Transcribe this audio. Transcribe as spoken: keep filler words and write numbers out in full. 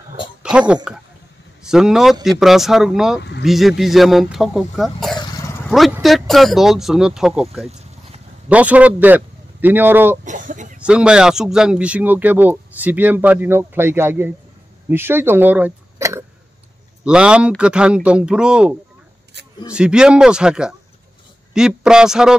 থকক্কা जोंनो तिप्रासारनो বিজেপি যেমন থকক্কা প্রত্যেকটা দল जोंनो থকক্কা। দশরথ দেব তিনি ওর जों বাই আসুকজাং বিসিঙ্গ কেবো সিপিএম পার্টি ন খ্লাইকা আগে নিশ্চয় দङ লাম কোথাং দংফুরু সিপিএম বো সাকা তিপ্রাসারক।